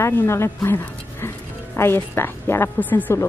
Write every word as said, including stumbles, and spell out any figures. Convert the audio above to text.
Y no le puedo. Ahí está, ya la puse en su lugar.